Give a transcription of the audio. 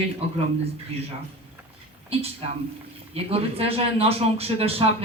Dzień ogromny zbliża. Idź tam. Jego rycerze noszą krzywe szable.